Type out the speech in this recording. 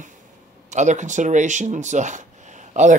Other considerations, other